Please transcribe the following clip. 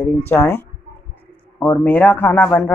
रही हूँ चाय और मेरा खाना बन रहा।